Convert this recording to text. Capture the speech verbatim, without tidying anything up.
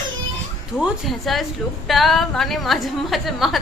তো চেঁচায় শ্লোকটা, মানে মাঝে মাঝে।